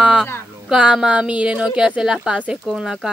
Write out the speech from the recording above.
Cama, mire, no quiere hacer las paces con la